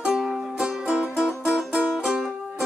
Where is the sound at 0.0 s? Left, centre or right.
Centre.